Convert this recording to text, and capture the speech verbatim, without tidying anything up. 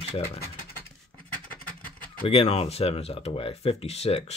Seven. We're getting all the sevens out the way. fifty-six.